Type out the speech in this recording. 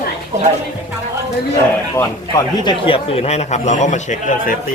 แต่ก่อนที่จะเคลียร์ปืนให้นะครับ เราก็มาเช็คเรื่อง safety.